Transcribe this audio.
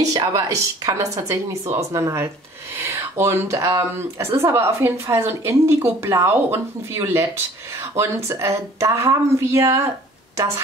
Aber ich kann das tatsächlich nicht so auseinanderhalten. Und es ist aber auf jeden Fall so ein Indigo-Blau und ein Violett. Und da haben wir das.